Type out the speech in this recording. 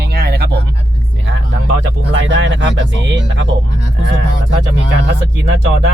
ง่ายๆนะครับผมนี่ฮะดังเบาจากพวงมาลัยได้นะครับแบบนี้นะครับผมแล้วก็จะมีการ touch screen หน้าจอได้